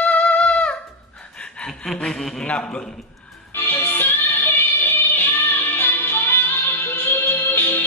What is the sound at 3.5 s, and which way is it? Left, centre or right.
Music, left.